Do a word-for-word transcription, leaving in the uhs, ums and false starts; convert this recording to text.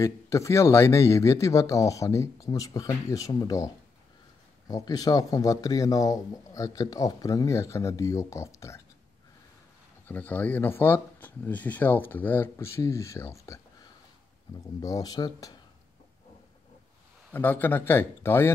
Het te veel lyne, jy weet nie wat aangaan nie. Kom ons begin eers sommer daar. Maak nie saak van watter een nou ek dit afbring nie, ek kan dit die ook aftrek. Dan kan ek daai een vat, dis dieselfde, werk presies dieselfde. Kan ek hom daar sit. En dan kan ek kyk, daai.